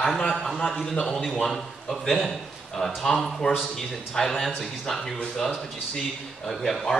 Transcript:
I'm not even the only one of them. Tom, of course, he's in Thailand, so he's not here with us. But you see, we have